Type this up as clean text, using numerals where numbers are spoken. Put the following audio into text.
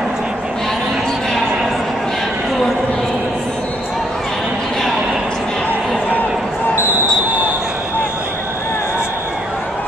Adam DeGauer, mat 4, please. Adam DeGauer to mat 4.